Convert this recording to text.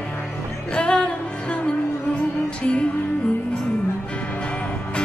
Lord, I'm coming home to you.